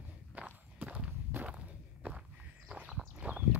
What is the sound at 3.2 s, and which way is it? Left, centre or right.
Walk, right.